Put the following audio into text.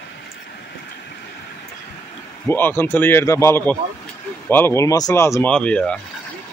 Bu akıntılı yerde balık olması lazım abi ya.